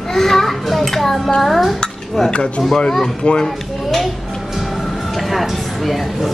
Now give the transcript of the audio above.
The kachumbari is on point. The hats, yeah.